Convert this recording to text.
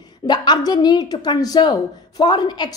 The urgent need to conserve foreign